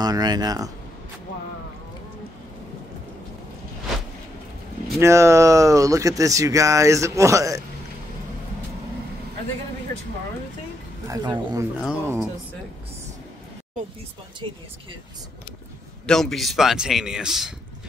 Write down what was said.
On right now. Wow. No, look at this, you guys. What? Are they going to be here tomorrow, you think? I don't know. 12 to 6. Don't be spontaneous, kids. Don't be spontaneous.